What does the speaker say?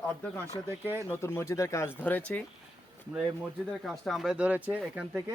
অর্ধেক অংশ থেকে নতুন মসজিদের কাজ ধরেছি। এই মসজিদের কাজটা আমরা ধরেছি এখান থেকে।